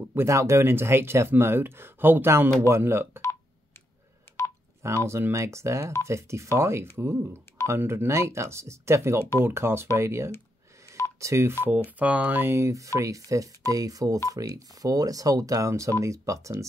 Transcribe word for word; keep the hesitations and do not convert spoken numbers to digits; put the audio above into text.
Without going into H F mode, hold down the one, look. thousand megs there, fifty-five, ooh, hundred and eight, that's it's definitely got broadcast radio. two four five, three fifty, four three four. Let's hold down some of these buttons.